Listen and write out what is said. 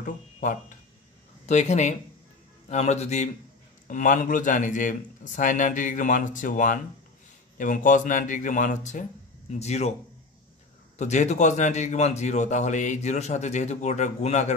To what? তো এখানে আমরা যদি মানগুলো জানি যে সাইন 90 ডিগ্রির মান হচ্ছে 1 এবং কস 90 ডিগ্রির মান হচ্ছে 0। তো যেহেতু কস 90 ডিগ্রির মান 0, তাহলে এই জিরোর সাথে যেহেতু পুরোটা গুণ আকারে।